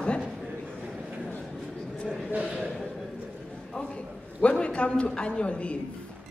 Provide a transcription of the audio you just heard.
Eh? Okay. When we come to annual leave,